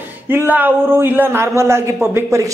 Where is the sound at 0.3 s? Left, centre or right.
Right.